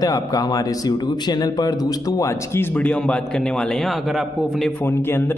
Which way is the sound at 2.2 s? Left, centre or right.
Left.